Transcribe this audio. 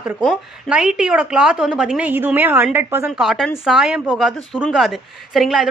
இருக்கும். நைட்டியோட கிளாத் வந்து பார்த்தீங்கன்னா இதுவுமே 100% காட்டன், சாயம் போகாது, சுருங்காது, சரிங்களா?